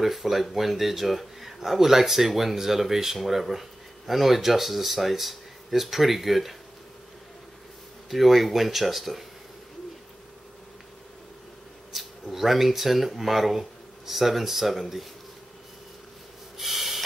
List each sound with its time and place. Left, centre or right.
0.0 s speech: centre
8.1 s speech: centre
11.9 s speech: centre
16.5 s snort: centre